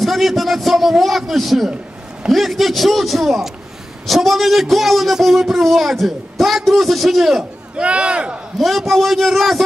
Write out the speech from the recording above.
Згоріти на цьому вогнищі їхні чучела, щоб вони ніколи не були при владі. Так, друзі, чи ні? Так! Ми повинні разом.